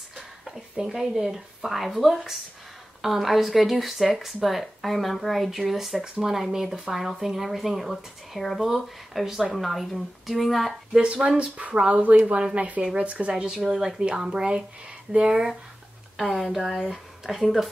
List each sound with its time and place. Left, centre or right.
0.7 s speech: centre
11.2 s speech: right
12.5 s speech: right
13.3 s speech: centre
16.2 s speech: centre